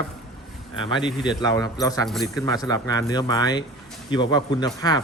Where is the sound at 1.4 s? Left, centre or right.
Centre.